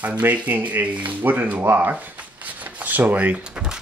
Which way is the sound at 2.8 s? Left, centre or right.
Right.